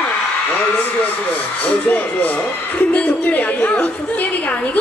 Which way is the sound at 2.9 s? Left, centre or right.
Left.